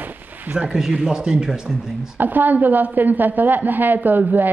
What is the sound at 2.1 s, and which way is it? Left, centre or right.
A woman's voice, right.